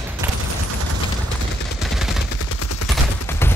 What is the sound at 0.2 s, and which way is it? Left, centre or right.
Fusillade, centre.